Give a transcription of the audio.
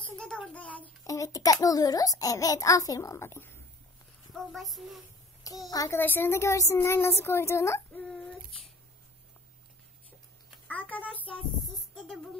Şimdi de orada yani. Evet, dikkatli oluyoruz. Evet, aferin oğluma benim. Bu başını. Arkadaşların da görsünler nasıl koyduğunu. 3. Arkadaşlar siz de bunu.